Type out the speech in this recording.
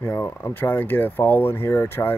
You know, I'm trying to get a following here, trying.